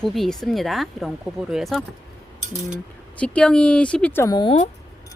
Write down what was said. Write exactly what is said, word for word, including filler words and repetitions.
굽이 있습니다. 이런 굽으로 해서 음, 직경이 십이 점 오.